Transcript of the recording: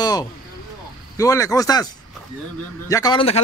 ¿Qué huele? ¿Cómo estás? Bien, bien, bien. ¿Ya acabaron de jalar?